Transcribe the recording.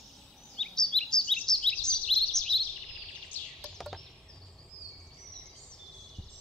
(no speech)